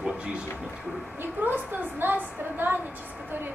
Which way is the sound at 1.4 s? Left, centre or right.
Right.